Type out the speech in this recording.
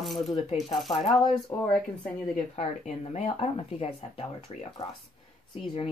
We'll do the PayPal $5, or I can send you the gift card in the mail. I don't know if you guys have Dollar Tree across seas or